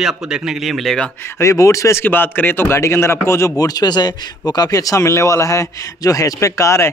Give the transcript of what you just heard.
आपको देखने के लिए मिलेगा। अभी बूट स्पेस की बात करें तो गाड़ी के अंदर आपको जो बूट स्पेस है वो काफ़ी अच्छा मिलने वाला है। जो हैचबैक कार है।